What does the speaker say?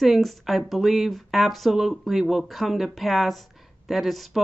Things I believe absolutely will come to pass that is spoken.